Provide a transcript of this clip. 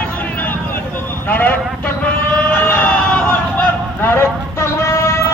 Narayan Takbir! Narayan Takbir!